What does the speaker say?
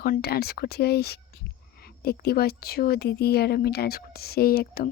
এখন ডান্স করছি গাইস, দেখতেই পাচ্ছ দিদি আর আমি ডান্স করছি সেই একদম।